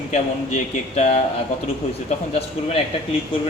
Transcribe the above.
কেমন, যে কেকটা কতটুকু হয়েছে, তখন জাস্ট করবেন একটা ক্লিক করবেন।